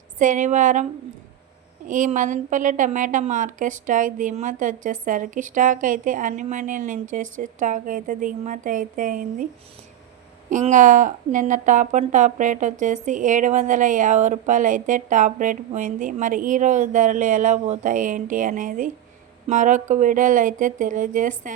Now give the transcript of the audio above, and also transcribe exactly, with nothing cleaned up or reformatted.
శనివారం. ఈ మదనపల్లి టమాటా market stock దిగుమతి వచ్చేసరికి స్టాక్ అయితే అన్ని మండీల నుంచి స్టాక్ అయితే దిగుమతి అయితే అయింది. ఇంకా నిన్న top and top rate వచ్చేసి ఏడు వందల యాభై రూపాయలు అయితే టాప్ రేట్ పోయింది. మరి ఈరోజు ధరలు ఎలా పోతాయి ఏంటి అనేది మరొక వీడియోలో అయితే తెలియజేస్తాను.